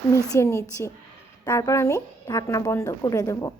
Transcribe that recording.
মিশিয়ে নিচ্ছি। তারপর আমি ঢাকনা বন্ধ করে দেব।